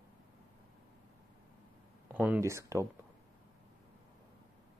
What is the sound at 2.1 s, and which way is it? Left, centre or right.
Speech, centre.